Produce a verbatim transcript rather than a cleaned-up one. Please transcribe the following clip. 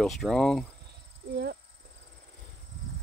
Real strong. Yep.